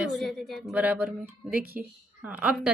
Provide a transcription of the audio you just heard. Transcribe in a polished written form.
बराबर में देखिए। हाँ अब।